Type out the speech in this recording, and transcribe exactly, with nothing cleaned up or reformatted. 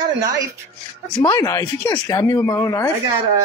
Got a knife. That's my knife. You can't stab me with my own knife. I got a.